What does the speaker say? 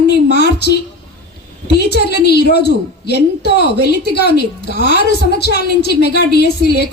మార్చి టీచర్లని ఈరోజు ఎంతో వెలితిగా 6 సంవత్సరాల నుంచి మెగా డిఎస్సి.